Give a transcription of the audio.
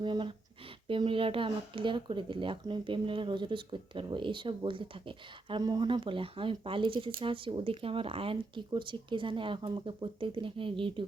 তুমি আমার প্রেমলীলাটা আমার ক্লিয়ার করে দিলে, এখন আমি প্রেমলীলা রোজ রোজ করতে পারবো, এইসব বলতে থাকে। আর মোহনা বলে, আমি পালিয়ে যেতে চাচ্ছি, ওদিকে আমার আয়ান কী করছে কে জানে, আর এখন আমাকে প্রত্যেক দিন এখানে ডিউটি।